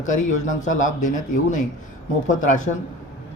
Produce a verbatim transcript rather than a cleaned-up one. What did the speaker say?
सरकारी योजनांचा लाभ देण्यात येऊ नये. मोफत राशन.